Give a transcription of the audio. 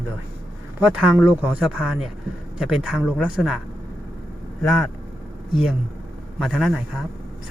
เลย เพราะทางลงของสะพานเนี่ยจะเป็นทางลงลักษณะ ลาด เอียง มาทางด้านไหนครับ?